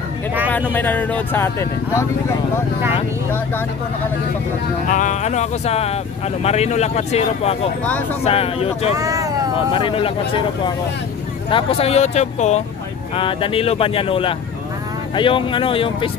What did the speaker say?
Kahit paano may nanonood sa atin eh. Danny lang ba? Danny. Danny ko nakalagay sa vlog niyo. Ano ako sa ano, Marino Lakwatsero po ako sa YouTube. Oh, Marino Lakwatsero po ako. Tapos ang YouTube ko, Danilo Banyanola. Ay yung ano, yung Facebook.